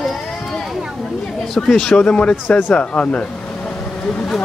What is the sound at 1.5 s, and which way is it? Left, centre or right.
Speech, centre.